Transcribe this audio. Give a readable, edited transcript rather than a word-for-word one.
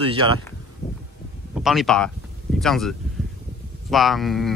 试一下来，我帮你把，你这样子放。